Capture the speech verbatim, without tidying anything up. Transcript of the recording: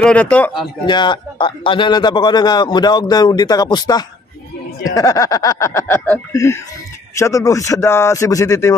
Na to. Nya ana lang ta pa ko na nga mudaog na di ta kapusta. Shout out po sa da Cebu City Team.